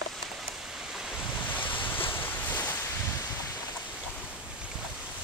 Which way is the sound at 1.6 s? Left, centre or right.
Left.